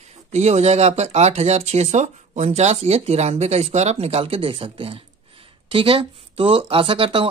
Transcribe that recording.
तो ये हो जाएगा आपका 8649, ये 93 का स्क्वायर आप निकाल के देख सकते हैं। ठीक है, तो आशा करता हूँ।